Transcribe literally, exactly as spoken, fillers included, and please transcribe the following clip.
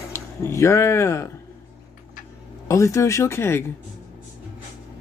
Yeah! Oh, they threw a shield keg.